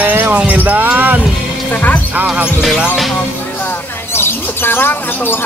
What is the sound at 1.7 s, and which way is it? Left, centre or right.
Music, left.